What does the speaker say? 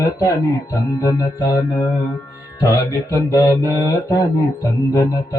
ತಾನಿ ತಂದನ ತಾನ, ತಾನಿ ತಂದಾನ ತಾನಿ ತಂದನ.